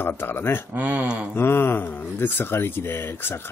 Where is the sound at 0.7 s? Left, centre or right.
Centre.